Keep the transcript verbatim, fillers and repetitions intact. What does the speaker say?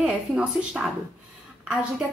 F em nosso estado. A gente